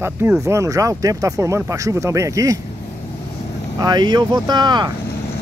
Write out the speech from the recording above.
Tá turvando já, o tempo tá formando pra chuva também aqui. Aí eu vou tá.